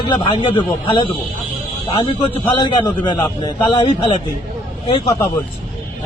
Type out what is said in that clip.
এগুলো ভাঙিয়ে দেবো, ফেলে দেবো। আমি করছি ফেলে কেন দেবেন আপনি, তাহলে আমি ফেলে দিই, এই কথা বলছি।